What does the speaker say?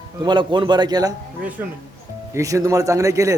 तुम्हाला कोण बरा केला? येशूने. येशूने तुम्हाला चांगले केले.